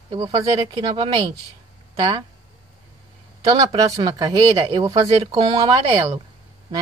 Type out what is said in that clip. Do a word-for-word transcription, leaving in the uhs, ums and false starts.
Eu vou fazer aqui novamente, tá? Então, na próxima carreira, eu vou fazer com o amarelo.